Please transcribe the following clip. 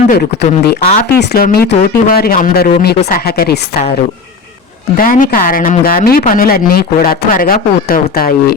దొరుకుతుంది. ఆఫీస్లో మీ తోటివారి అందరూ మీకు సహకరిస్తారు. దాని కారణంగా మీ పనులన్నీ కూడా త్వరగా పూర్తవుతాయి.